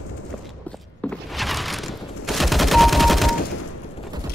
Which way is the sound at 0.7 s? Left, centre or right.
Centre.